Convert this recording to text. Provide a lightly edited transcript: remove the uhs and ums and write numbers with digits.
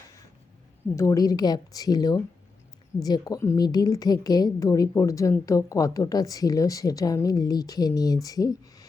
দড়ির গ্যাপ ছিল, যে মিডিল থেকে দড়ি পর্যন্ত কতটা ছিল সেটা আমি লিখে নিয়েছি।